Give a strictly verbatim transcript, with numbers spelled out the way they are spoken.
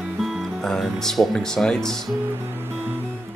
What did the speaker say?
And swapping sides.